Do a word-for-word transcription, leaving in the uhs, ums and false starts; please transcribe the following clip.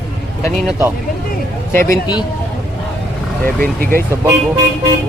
Kanino to? seventy? seventy guys, sa bag oh.